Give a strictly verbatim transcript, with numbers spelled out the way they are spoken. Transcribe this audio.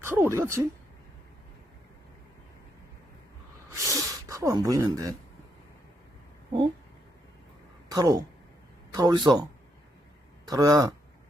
타로 어디 갔지? 타로 안 보이는데. 어? 타로. 타로 어딨어? 타로야.